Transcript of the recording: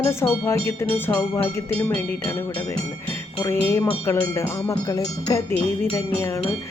സൗഭാഗ്യത്തിനും സൗഭാഗ്യത്തിനും വേണ്ടിയിട്ടാണ് ഇവിടെ വരുന്നത്. കുറേ മക്കളുണ്ട്. ആ മക്കളെയൊക്കെ ദേവി തന്നെയാണ്.